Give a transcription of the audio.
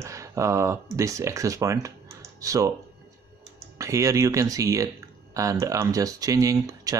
this access point. So here you can see it, and I'm just changing channel.